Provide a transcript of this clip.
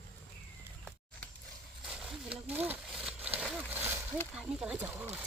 เห็ดละโงก เฮ้ย ป่านี้กำลังจะออก